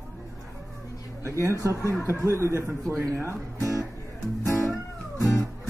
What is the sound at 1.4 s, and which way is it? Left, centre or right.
Speech, right.